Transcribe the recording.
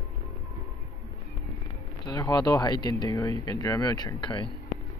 这些花都还一点点而已，感觉还没有全开。